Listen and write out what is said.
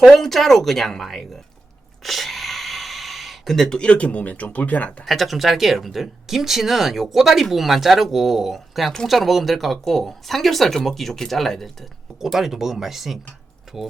통짜로 그냥 막 이거. 근데 또 이렇게 먹으면 좀 불편하다. 살짝 좀 자를게요, 여러분들. 김치는 요 꼬다리 부분만 자르고 그냥 통짜로 먹으면 될 것 같고, 삼겹살 좀 먹기 좋게 잘라야 될 듯. 꼬다리도 먹으면 맛있으니까. 두.